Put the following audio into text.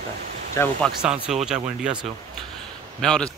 चाहे वो पाकिस्तान से हो, चाहे वो इंडिया से हो। मैं और।